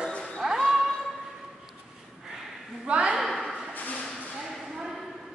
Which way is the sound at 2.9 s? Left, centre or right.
Right.